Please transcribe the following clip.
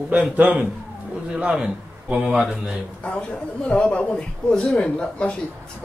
Pwoblèm tan, men. Poze la, men. Kòman madanm nan ye? Ah, monchè, madanm nan la, papa, ou konnen. Poze, men, n ap mache. Ti.